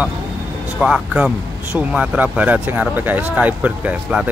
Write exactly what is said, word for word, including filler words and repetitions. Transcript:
Saka Agam, Sumatera Barat sing arepe kae Skybird kae, plate.